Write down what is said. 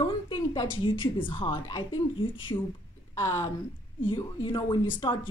Don't think that YouTube is hard. I think YouTube, you know, when you start